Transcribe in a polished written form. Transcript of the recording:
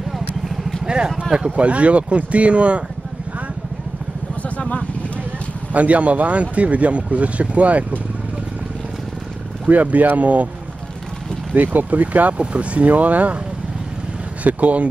Ecco qua, il giro continua. Andiamo avanti, vediamo cosa c'è qua. Ecco, qui abbiamo dei copricapo per signora, secondo.